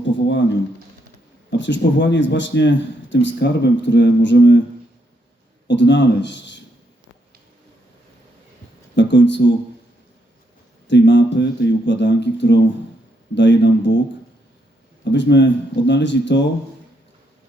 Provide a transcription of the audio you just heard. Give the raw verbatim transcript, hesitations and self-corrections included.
Powołaniu. A przecież powołanie jest właśnie tym skarbem, które możemy odnaleźć na końcu tej mapy, tej układanki, którą daje nam Bóg, abyśmy odnaleźli to,